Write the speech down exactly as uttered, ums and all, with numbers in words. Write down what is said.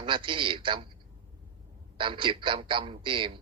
หน้าที่ตาม ตามจิตตามกรรมที่